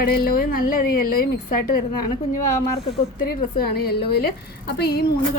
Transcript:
യെല്ലോയും നല്ലൊരു യെല്ലോയും മിക്സ് ആയിട്ട് വരുന്നതാണ്. കുഞ്ഞു വാവമാർക്കൊക്കെ ഒത്തിരി ഡ്രസ്സ് കാണും യെല്ലോയിൽ. അപ്പോൾ ഈ മൂന്ന്